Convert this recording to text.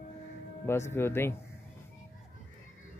بس فیر اوداں ہی۔